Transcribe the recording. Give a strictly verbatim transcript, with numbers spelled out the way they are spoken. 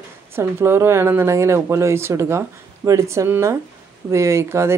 Sunflower വേണമെന്നുണ്ടെങ്കിൽ അതുപോലെ ഒഴിച്ചു കൊടുക്കുക. വെളിച്ചെണ്ണ ഉപയോഗിക്കാതെ.